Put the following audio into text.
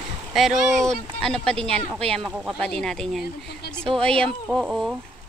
Pero ano pa din yan, okay yan, makukuha pa din natin yan. So ayan po, oh.